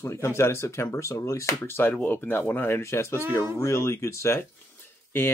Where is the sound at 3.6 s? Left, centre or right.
Left.